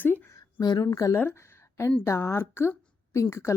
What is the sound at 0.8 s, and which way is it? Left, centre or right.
Speech, left.